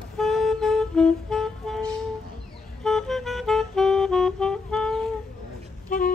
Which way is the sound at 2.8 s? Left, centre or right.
Centre.